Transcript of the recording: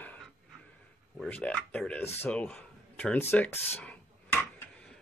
Where's that? There it is. So turn 6.